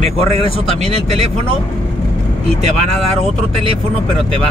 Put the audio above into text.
Mejor regreso también el teléfono y te van a dar otro teléfono, pero te va a